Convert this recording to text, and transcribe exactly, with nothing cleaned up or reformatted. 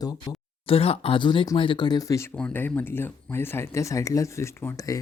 तो. तर हा अजून एक माझ्याकडे फिश पॉन्ड आहे, मतलब माझ्या साईड त्या साईडलाच फिश पॉन्ड आहे.